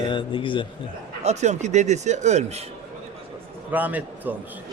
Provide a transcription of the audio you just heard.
Ne güzel. Atıyorum ki dedesi ölmüş. Rahmetli olmuş.